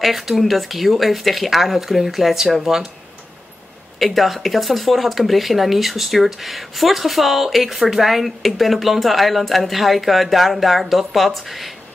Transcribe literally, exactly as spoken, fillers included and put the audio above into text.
Echt toen dat ik heel even tegen je aan had kunnen kletsen. Want ik dacht, ik had van tevoren had ik een berichtje naar Nies gestuurd. Voor het geval ik verdwijn, ik ben op Lantau Eiland aan het hiken, daar en daar, dat pad.